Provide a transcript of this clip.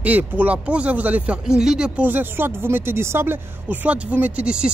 Et pour la pose, vous allez faire une ligne de pose, soit vous mettez du sable ou soit vous mettez du